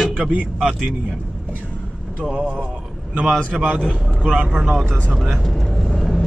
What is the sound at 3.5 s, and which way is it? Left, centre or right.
Speech, right.